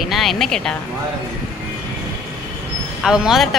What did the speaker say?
என்ன கேட்டா? அவ மோதிரத்தை.